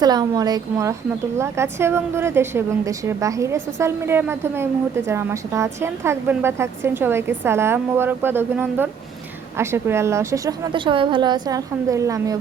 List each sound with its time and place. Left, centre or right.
0.0 s a woman's voice: centre